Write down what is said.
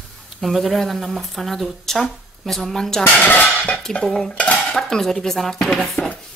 Non vedo l'ora di andare a fare una doccia. Mi sono mangiata, tipo, a parte mi sono ripresa un altro caffè.